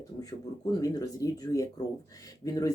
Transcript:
Тому що буркун, він розріджує кров, він